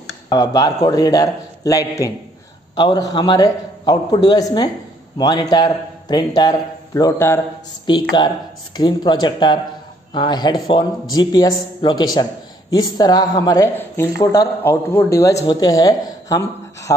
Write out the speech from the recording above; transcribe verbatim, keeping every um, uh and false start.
Barcode reader, light pen. और हमारे output device में monitor, printer, plotter, speaker, screen projector, headphone, G P S location. इस तरह हमारे इनपुट और आउटपुट डिवाइस होते हैं। हम।